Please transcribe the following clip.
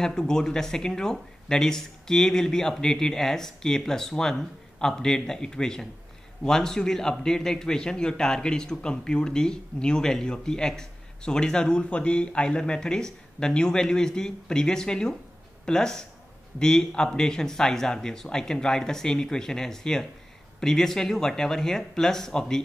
Have to go to the second row, that is k will be updated as k plus 1, update the iteration. Once you will update the iteration, your target is to compute the new value of the x. So what is the rule for the Euler method is, the new value is the previous value plus the updation size are there. So I can write the same equation as here, previous value whatever here plus of the